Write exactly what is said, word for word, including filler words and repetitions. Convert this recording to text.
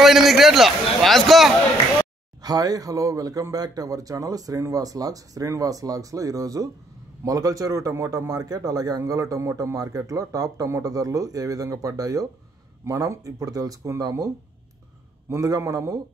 ఎనిమిది గ్రేడ్లు వాసుకో. Hi hello welcome back to our channel Srinivas vlogs. Srinivas లాగ్స్లో ఈరోజు మొలకల చెరువు టమోటా మార్కెట్ అలాగే అంగళ టమోటా మార్కెట్లో టాప్ టమోటా ధరలు ఏ విధంగా పడ్డాయో మనం ఇప్పుడు తెలుసుకుందాము. ముందుగా మనము.